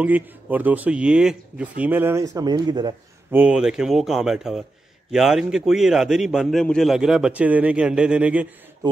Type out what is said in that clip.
होंगी। और दोस्तों ये जो फीमेल है ना, इसका मेल किधर है? वो देखें वो कहाँ बैठा हुआ है। यार इनके कोई इरादे नहीं बन रहे, मुझे लग रहा है बच्चे देने के, अंडे देने के। तो।